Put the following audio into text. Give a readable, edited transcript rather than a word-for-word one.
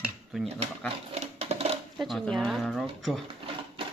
Tôi nhẹ nó cả. Tôi chỉ nhớ. Rau chua.